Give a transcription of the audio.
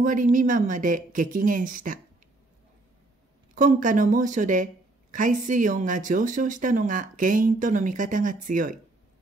割未満まで激減した。今夏の猛暑で海水温が上昇したのが原因との見方が強い。